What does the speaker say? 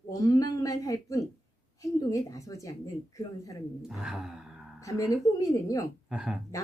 원망만 할 뿐 행동에 나서지 않는 그런 사람입니다. 아하. 반면에 호미는요. 아하.